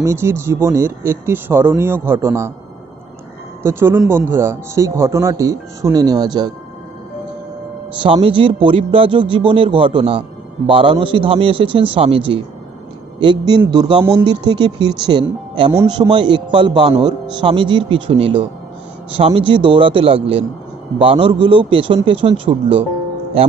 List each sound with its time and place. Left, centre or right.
0.0 s a man's voice: centre
3.6 s a man's voice: centre
8.0 s a man's voice: right
13.2 s a man's voice: centre